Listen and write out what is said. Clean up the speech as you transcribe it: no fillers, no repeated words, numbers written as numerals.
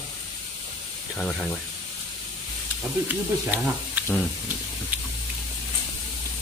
尝一个，尝一个。啊，不，又不咸哈。嗯。